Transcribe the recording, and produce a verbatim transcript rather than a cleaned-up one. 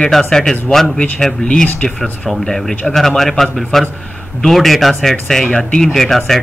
Data set is one which have least difference from the average. अगर हमारे पास बिलफर्ज दो data sets हैं या तीन डेटा सेट।